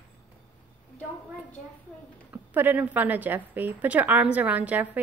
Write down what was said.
Don't write Jeffrey. Put it in front of Jeffrey. Put your arms around Jeffrey.